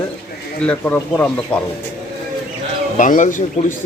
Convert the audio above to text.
Clear করার পর আমরা পার হবো। বাংলাদেশের পরিস্থিতি।